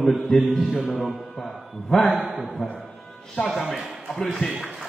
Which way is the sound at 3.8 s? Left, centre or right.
Centre.